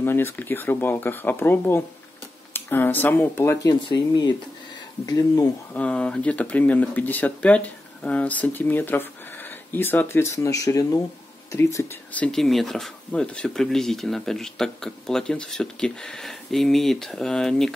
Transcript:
На нескольких рыбалках опробовал. Само полотенце имеет длину где-то примерно 55 сантиметров и, соответственно, ширину 30 сантиметров. Но это все приблизительно, опять же, так как полотенце все-таки имеет